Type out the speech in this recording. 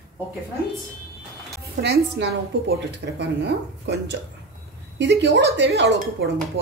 Okay friends, நான் உப்பு போட்டுட்ருக்கிறேன் பாருங்கள். கொஞ்சம் இதுக்கு எவ்வளோ தேவையோ அவ்வளோ உப்பு போடுங்க.